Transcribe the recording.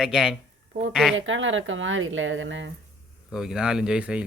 പോപ്പിയുടെ കളറൊക്കെ മാറിയില്ലേ അങ്ങനെ? പോയിക്ക് 4-5 വയസ്സായില്ലേ.